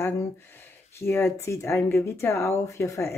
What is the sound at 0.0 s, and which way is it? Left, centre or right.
Speech, left.